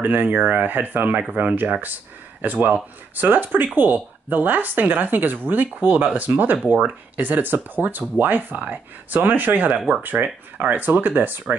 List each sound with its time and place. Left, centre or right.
0.0 s speech: right